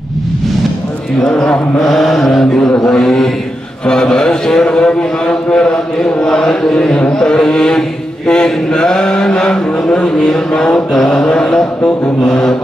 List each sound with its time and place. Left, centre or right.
1.8 s mantra: centre
3.8 s a man's voice: centre
10.9 s mantra: centre